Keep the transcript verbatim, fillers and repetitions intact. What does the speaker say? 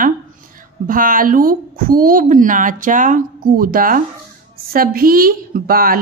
भालू खूब नाचा कूदा, सभी बाल।